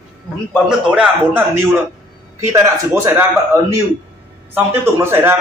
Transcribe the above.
Bấm được tối đa 4 lần lưu thôi. Khi tai nạn sự cố xảy ra các bạn ấn lưu, xong tiếp tục nó xảy ra.